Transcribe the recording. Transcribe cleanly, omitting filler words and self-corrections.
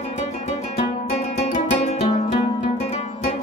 (no speech)